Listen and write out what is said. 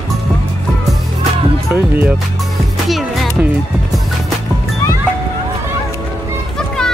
Привет. Привет.